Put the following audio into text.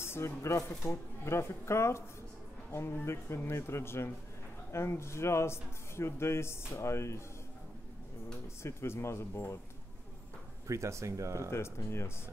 Graphic card on liquid nitrogen, and just few days I sit with motherboard. Pre-testing the... Pre-testing, yes.